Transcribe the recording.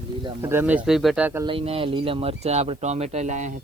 રમેશભાઈ બટાકા લઈને આયા, લીલા મરચાં, આપણે ટોમેટા લાયા.